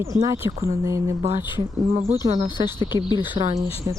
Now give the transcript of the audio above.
Натяку на неї не бачу. Мабуть, вона все ж таки більш ранішня.